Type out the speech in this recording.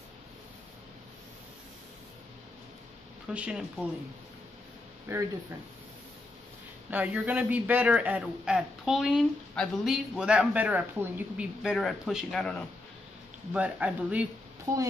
Pushing and pulling. Very different. Now you're going to be better at pulling, I believe. Well, that I'm better at pulling. You could be better at pushing. I don't know. But I believe pulling.